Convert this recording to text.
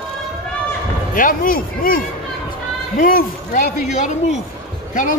Yeah, move, move. Move, Rafi, you gotta move. Cut on.